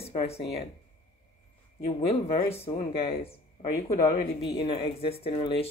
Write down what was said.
This person yet. You will very soon, guys. Or you could already be in an existing relationship.